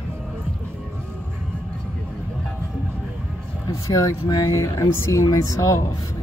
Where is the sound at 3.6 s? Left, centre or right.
Left.